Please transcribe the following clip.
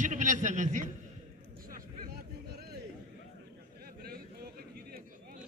Shuni bilasanmi sen?